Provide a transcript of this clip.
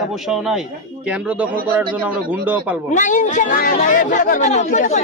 পয়সাও নাই, কেন্দ্র দখল করার জন্য আমরা গুন্ডাও পালবো না। না, ইনশাআল্লাহ।